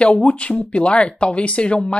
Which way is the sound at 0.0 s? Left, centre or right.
Left.